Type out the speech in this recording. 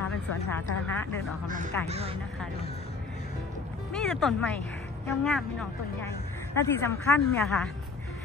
เป็นสวนสาธารณะเดินออกกำลังกายด้วยนะคะดู มีแต่ต้นไม้งามๆพี่น้องต้นใหญ่และที่สำคัญเนี่ยค่ะ